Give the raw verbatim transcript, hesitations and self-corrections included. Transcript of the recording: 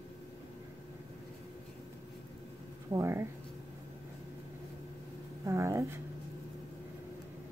Four, five.